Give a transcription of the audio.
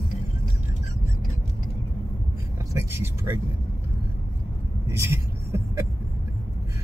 I think she's pregnant.